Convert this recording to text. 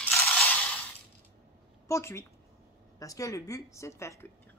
Pas cuit. Parce que le but, c'est de faire cuire.